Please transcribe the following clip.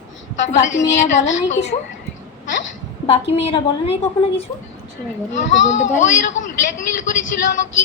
তারপরে বাকি মেয়েরা বলে নাই কিছু? হ্যাঁ। বাকি মেয়েরা বলে নাই কখনো কিছু? সবাই ঘরের লোক বলতে পারে। ওই রকম ব্ল্যাকমেল করেছিল না কি।